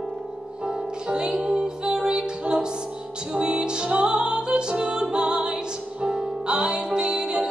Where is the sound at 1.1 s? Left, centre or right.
Right.